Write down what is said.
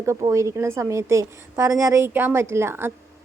പോയിരിക്കുന്ന സമയത്ത് പറഞ്ഞറിയിക്കാൻ പറ്റില്ല.